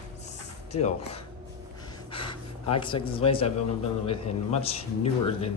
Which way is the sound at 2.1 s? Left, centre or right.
Centre.